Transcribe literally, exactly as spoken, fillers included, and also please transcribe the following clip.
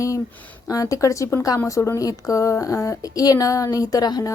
आणि तिकडची पण कामं सोडून इतकं येणं आणि इथं राहणं.